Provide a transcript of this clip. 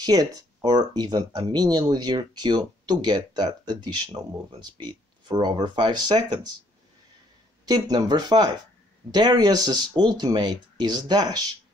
Hit or even a minion with your Q to get that additional movement speed for over 5 seconds. Tip number 5. Darius' ultimate is dash.